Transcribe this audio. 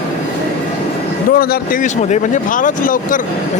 2023मध्ये, म्हणजे फारच लवकर.